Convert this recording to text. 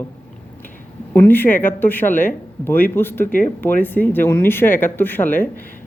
1971 সালে বই পুস্তকে পড়েছি যে 1971 সালে।